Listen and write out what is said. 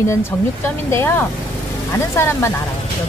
여기는 정육점인데요. 아는 사람만 알아요.